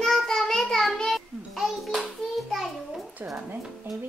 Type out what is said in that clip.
ダメダメ。ABC だよ。そうだね。